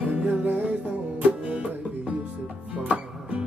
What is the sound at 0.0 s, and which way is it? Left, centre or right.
Music, right.